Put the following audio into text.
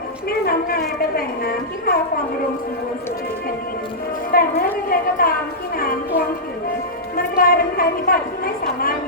แม่น้ำไนล์เป็นแหล่งน้ำที่พาความอุดมสมบูรณ์สู่ผืนแผ่นดิน แต่เมื่อใดก็ตามที่น้ำท่วมถึง มันกลายเป็นภัยพิบัติที่ไม่สามารถ